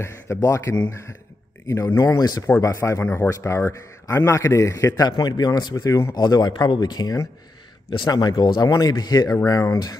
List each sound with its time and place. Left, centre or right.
0.0 s a man's voice: left
2.0 s a man's voice: left